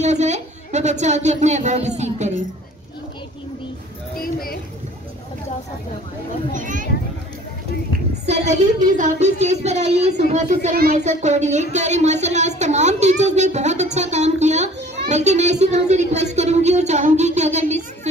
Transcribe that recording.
जाए, वो बच्चा आके अपना अवार्ड रिसीव करे। Team A, team B, team A. Sir Ali, please आप भी स्टेज पर आइए। सुबह से सर हमारे साथ कोऑर्डिनेट कर रहे हैं। माशाल्लाह आज तमाम टीचर्स ने बहुत अच्छा काम किया। बल्कि मैं इसी तरह से रिक्वेस्ट करूंगी और चाहूंगी कि अगर मिस।